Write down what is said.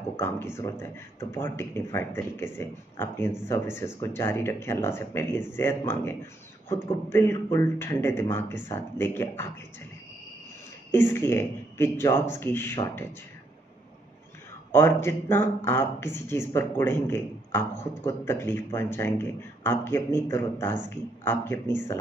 आपको काम की ज़रूरत है तो बहुत डिग्निफाइड तरीके से अपनी उन सर्विसेज को जारी रखें। अल्लाह से अपने लिए सेहत मांगें, ख़ुद को बिल्कुल ठंडे दिमाग के साथ लेके आगे चलें, इसलिए कि जॉब्स की शॉर्टेज है और जितना आप किसी चीज़ पर कुढ़ेंगे आप ख़ुद को तकलीफ़ पहुंचाएंगे। आपकी अपनी तरोताज़गी, आपकी अपनी।